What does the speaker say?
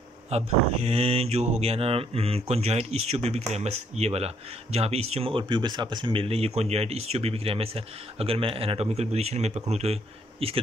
अब जो हो गया ना कॉन्जॉइंट इस्चियोप्यूबिक रेमस, ये वाला जहाँ पे इस्चियम और प्यूबिस आपस में मिल रहे हैं, ये कॉन्जॉइंट इस्चियोप्यूबिक रेमस है। अगर मैं एनाटॉमिकल पोजीशन में पकड़ूँ तो इसके।